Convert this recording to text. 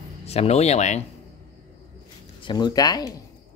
Sâm núi nha bạn, sâm núi trái.